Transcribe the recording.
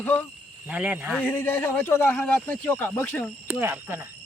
ના લે ના. એ જાય છે હવે ચો રાતના ચિયો કાબક છે. ચો યાર કના.